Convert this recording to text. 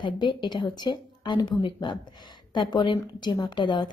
থাকবে, এটা হচ্ছে আনুভূমিক মাপ। তারপরে যে মাপটা দেওয়া